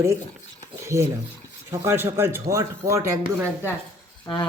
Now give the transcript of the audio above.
করে খেয়ে নাও। সকাল সকাল ঝটপট একদম একটা।